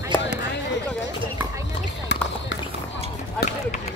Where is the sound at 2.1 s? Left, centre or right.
Left.